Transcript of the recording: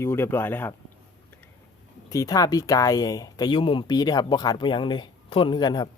อยู่เรียบร้อยเลยครับ ที่ทาปีกายก็อยู่มุมปีเด้อครับบ่ขาดบ่หยังเลยทนคือกันครับ